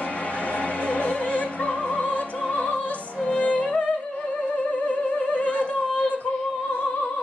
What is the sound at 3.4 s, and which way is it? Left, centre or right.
Music, left.